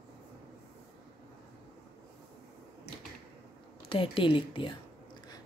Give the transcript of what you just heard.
30 लिख दिया।